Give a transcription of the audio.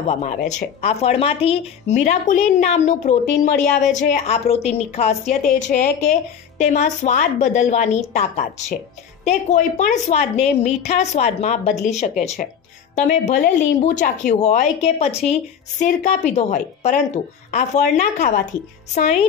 બનાવવામાં આવે છે. આ ફળમાંથી મિરાકુલિન નામનું પ્રોટીન મળી આવે છે. આ પ્રોટીનની ખાસિયત એ છે કે તેમાં સ્વાદ બદલવાની તાકાત છે. તે કોઈ પણ સ્વાદને મીઠા સ્વાદમાં બદલી શકે છે. તમે ભલે લીંબુ ચાખ્યું હોય કે પછી સિરકા પીધો હોય, પરંતુ આ ફળના ખાવાથી 60